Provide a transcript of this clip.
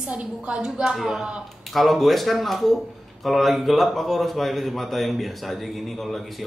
Bisa dibuka juga. Iya. Kalau gue kan aku kalau lagi gelap aku harus pakai kacamata yang biasa aja gini. Kalau lagi silau.